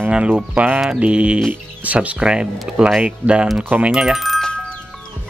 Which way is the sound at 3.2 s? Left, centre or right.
Right.